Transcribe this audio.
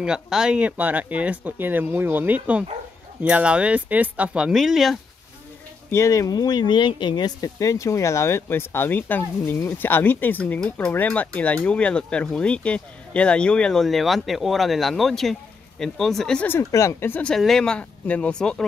Talle para que esto quede muy bonito y a la vez esta familia quede muy bien en este techo y a la vez pues habiten sin ningún problema y la lluvia los perjudique, que la lluvia los levante hora de la noche. Entonces ese es el plan, ese es el lema de nosotros.